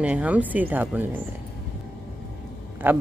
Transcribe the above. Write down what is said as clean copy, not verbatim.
हम सीधा बुन लेंगे। अब।